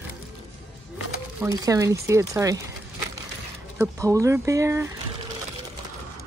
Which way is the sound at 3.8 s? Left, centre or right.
Centre.